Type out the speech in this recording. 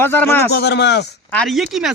গজার মাছ। গজার মাছ। আর ইয়ে কি মাছ?